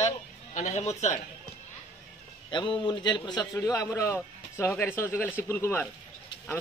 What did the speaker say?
And Hemant sir ଏବଂ ମୁଁ ନିଜେ ପ୍ରସାଦ ଷ୍ଟୁଡ଼ିଓ, ଆମର ସହକାରୀ ସହଯୋଗୀ ସିପୁନ କୁମାର। ଆମେ।